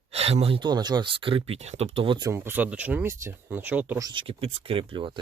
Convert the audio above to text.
Магнітола почала скрипіти. Тобто в цьому посадочному місці почало трошечки підскриплювати.